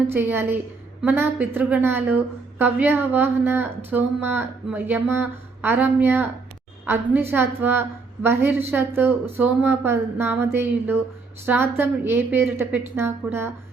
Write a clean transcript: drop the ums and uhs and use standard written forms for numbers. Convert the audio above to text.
చేయాలి. మన పితృగణాలు కవ్యవాహన, సోమ, యమ, అరమ్య, అగ్నిశాత్వ, బహిర్షత్, సోమ నామధేయులు శ్రాద్ధం ఏ పేరిట పెట్టినా కూడా.